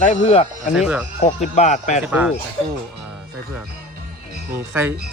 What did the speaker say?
ไส้เผือกอันนี้ ไส้เผือก 60 บาท8 คู่ 10 บาทแปดคู่ไส้เผือก มีไส้